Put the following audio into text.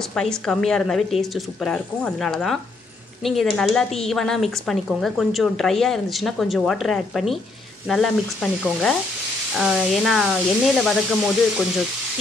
Spice கம்மியாக இருந்தாவே taste சூப்பராக இருக்கும். அதனால தான் நீங்கள் இதை நல்லா ஈவனாக மிக்ஸ் பண்ணிக்கோங்க. கொஞ்சம் ட்ரையாக இருந்துச்சுன்னா கொஞ்சம் வாட்டர் ஆட் பண்ணி நல்லா மிக்ஸ் பண்ணிக்கோங்க. ஏன்னா எண்ணெயில் வதக்கும் போது கொஞ்சம்.